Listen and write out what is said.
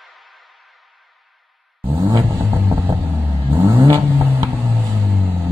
(no speech)